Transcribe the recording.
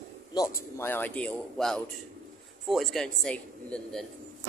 Not my ideal world. Thought it's going to say London.